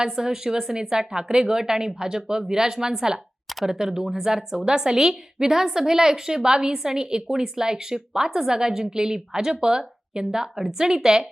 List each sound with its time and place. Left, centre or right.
0.0 s a woman's voice: centre